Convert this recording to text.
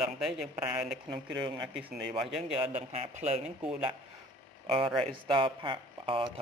ដឹងទេយើងប្រើនៅក្នុងគ្រឿងអគ្គិសនីរបស់យើងយើងអត់ដឹងថាភ្លើងហ្នឹងគួរដាក់ resistor។